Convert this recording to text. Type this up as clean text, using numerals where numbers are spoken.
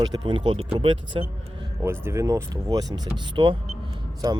Можете по VIN-коду пробити це. Ось 90, 80, 100. Саме.